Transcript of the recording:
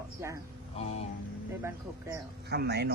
จ้ะ อ๋อ ในบ้านโคกแก้ว ค่ำไหน